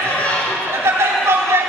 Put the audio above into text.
נתת.